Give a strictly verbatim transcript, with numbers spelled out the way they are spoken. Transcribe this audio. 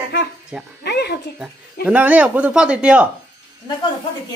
Dạ. Nó này của tôi phát tiền tiêu. 那个是发的。